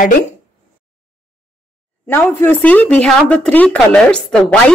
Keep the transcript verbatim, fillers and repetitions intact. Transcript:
Adding. Now if you see, we have the three colors, the white.